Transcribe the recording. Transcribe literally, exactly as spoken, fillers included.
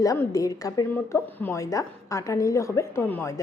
নিলাম দেড় কাপের মতো ময়দা, আটা নিলে হবে, তো ময়দা।